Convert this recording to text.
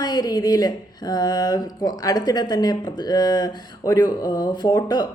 രീതിയിൽ അടുത്തിടെ തന്നെ ഒരു ഫോട്ടോ.